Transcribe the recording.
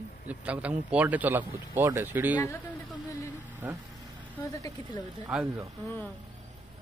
ତାଙ୍କୁ ମୁଁ per day ଚଲା କରୁଛି, ପର ଡେ ସିଡ଼ି। ଜାଣିଲ କେମିତି କମିଗଲିଣି? ଆଁ? ତମେ ତ ଟେକିଥିଲ ବୋଧେ। ଆଉ। ହଁ।